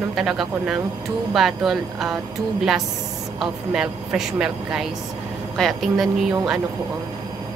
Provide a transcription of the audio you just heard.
Talaga ko ng 2 bottle, 2 glass of milk, fresh milk, guys. Kaya tingnan nyo yung ano ko, oh.